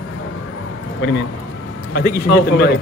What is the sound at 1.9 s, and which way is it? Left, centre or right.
Speech, left.